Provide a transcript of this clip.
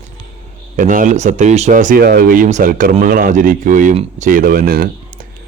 എന്നാൽ സത്യവിശ്വാസിയാകുകയും സൽക്കർമ്മങ്ങൾ ആചരിക്കുകയും ചെയ്തവന്